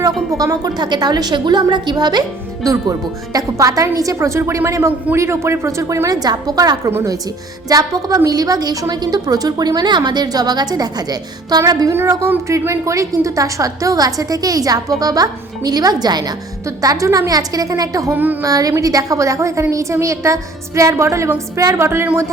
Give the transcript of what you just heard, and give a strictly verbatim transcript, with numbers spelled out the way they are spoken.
রকম পোকামাকড় থাকে, তাহলে সেগুলো আমরা কিভাবে দূর করব। দেখো, পাতার নিচে প্রচুর পরিমাণে এবং কুঁড়ির ওপরে প্রচুর পরিমাণে জাপ পোকার আক্রমণ হয়েছে। জাপ পোকা বা মিলিবাগ এই সময় কিন্তু প্রচুর পরিমাণে আমাদের জবা গাছে দেখা যায়। তো আমরা বিভিন্ন রকম ট্রিটমেন্ট করি, কিন্তু তা সত্ত্বেও গাছে থেকে এই জাপ পোকা বা মিলিবাগ যায় না। তো তার জন্য আমি আজকের এখানে একটা হোম রেমেডি দেখাবো। দেখো, এখানে নিয়েছি আমি একটা স্প্রেয়ার বটল এবং স্প্রেয়ার বটলের মধ্যে।